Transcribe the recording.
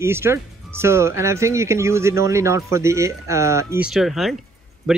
Easter. So, and I think you can use it only not for the Easter hunt, but